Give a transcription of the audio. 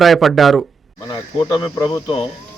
అభిప్రాయపడ్డారు. మన కూటమి ప్రభుత్వం